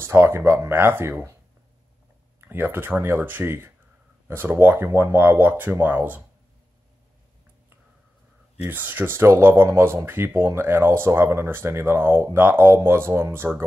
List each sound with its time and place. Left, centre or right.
0.0 s speech: right
2.4 s speech: right
8.6 s speech: right